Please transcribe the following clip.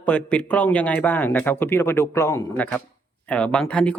เปิดปิดกล้องยังไงบ้างนะครับ คุณพี่เรามาดูกล้องนะครับบางท่านที่